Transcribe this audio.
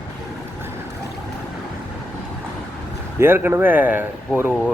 ஏற்கனவே ஒரு